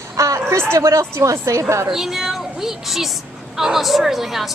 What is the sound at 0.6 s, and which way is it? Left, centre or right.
A woman's voice, right.